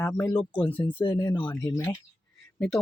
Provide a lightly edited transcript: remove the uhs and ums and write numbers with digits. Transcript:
ไม่รบกวนเซ็นเซอร์แน่นอนเห็นไหม ไม่ต้อง